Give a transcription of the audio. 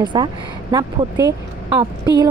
Sa, n ap pote anpil.